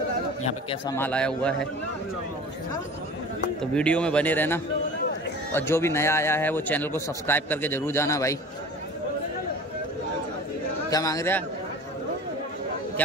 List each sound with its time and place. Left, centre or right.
0.4 s a man's voice: left
0.9 s speech: centre
3.7 s speech: centre
10.9 s speech: centre